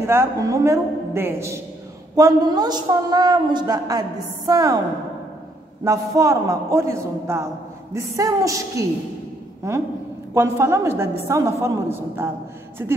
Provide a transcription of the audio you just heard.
Tirar o número 10. Quando nós falamos da adição na forma horizontal, dissemos que, quando falamos da adição na forma horizontal, se